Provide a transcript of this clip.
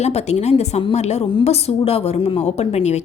எல்லாம் பார்த்திங்கன்னா இந்த சம்மரில் ரொம்ப சூடாக வரும். நம்ம ஓப்பன் பண்ணி.